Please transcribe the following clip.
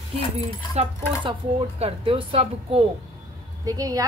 सबको सपोर्ट करते हो, सबको, लेकिन यार।